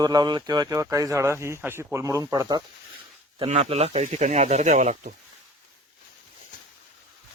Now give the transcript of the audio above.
लावलेलं केव्हा केव्हा काही झाडं ही अशी कोलमडून पडतात, त्यांना आपल्याला काही ठिकाणी आधार द्यावा लागतो.